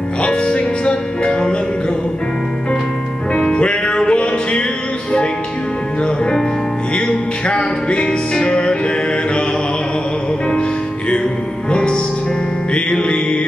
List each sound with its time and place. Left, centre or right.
0.2 s music: left
3.3 s music: left
7.0 s music: left
11.7 s music: left